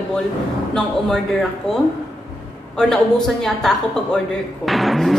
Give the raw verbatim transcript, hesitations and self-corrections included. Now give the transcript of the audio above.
Nung umorder ako. Or naubusan yata ako pag order ko.